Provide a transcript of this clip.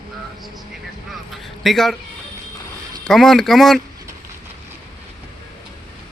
નીકળ. Come on, come on.